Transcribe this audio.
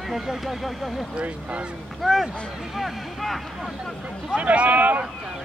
Go, go, go, go, go.